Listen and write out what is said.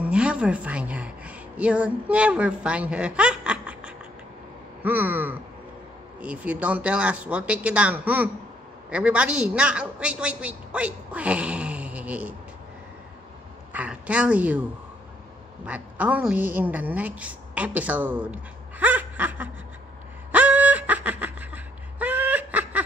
Never find her. You'll never find her. If you don't tell us, we'll take you down. Everybody, now, wait, wait, wait, wait, wait. I'll tell you, but only in the next episode.